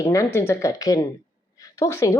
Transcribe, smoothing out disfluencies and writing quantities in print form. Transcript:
สิ่งนั้นจึงจะเกิดขึ้น ทุกสิ่งทุก